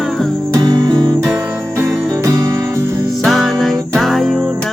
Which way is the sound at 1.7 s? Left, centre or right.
Right.